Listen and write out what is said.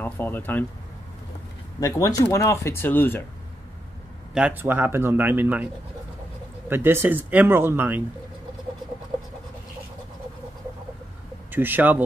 Off all the time. Like, once you one off, it's a loser. That's what happens on Diamond Mine. But this is Emerald Mine. To shovel.